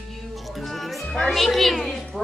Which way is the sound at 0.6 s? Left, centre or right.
Centre.